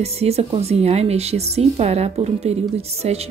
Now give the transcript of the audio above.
Precisa cozinhar e mexer sem parar por um período de 7